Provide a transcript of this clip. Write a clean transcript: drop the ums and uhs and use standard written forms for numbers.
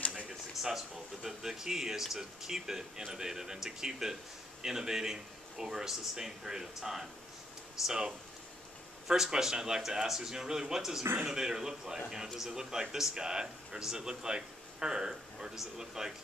And make it successful. But the key is to keep it innovative and to keep it innovating over a sustained period of time. So, first question I'd like to ask is, really, what does an innovator look like? Does it look like this guy, or does it look like her, or does it look like